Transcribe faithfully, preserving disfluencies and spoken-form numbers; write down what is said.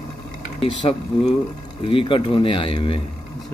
ये सब रिकट होने आए हुए हैं।